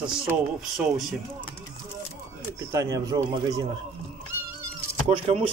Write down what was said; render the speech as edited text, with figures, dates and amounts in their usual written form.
В соусе. Питание в зоомагазинах. Кошка Муся.